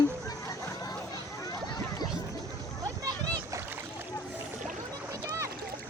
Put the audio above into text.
Hoy, Frederick! Malunod ka dyan!